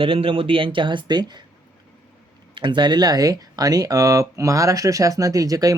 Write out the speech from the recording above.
नरेंद्र मोदी यांच्या हस्ते झालेलं आहे. आणि महाराष्ट्र शासनातील जे काही